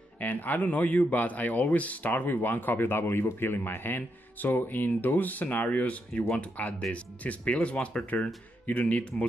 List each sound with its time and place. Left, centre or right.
0.2 s speech: left